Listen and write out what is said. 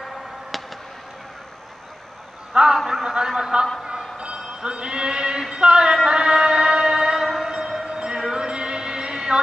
さあ、点火されました。月さえて。